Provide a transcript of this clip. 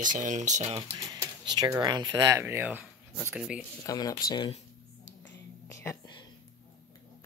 Soon, so stick around for that video. That's going to be coming up soon. Cat.